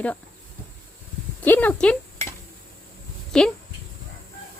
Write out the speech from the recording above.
ลูก กินลูกกิน กิน